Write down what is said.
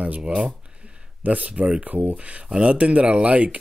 As well. That's very cool. Another thing that I like